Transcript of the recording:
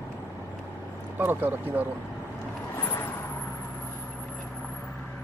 Paroka Rokina.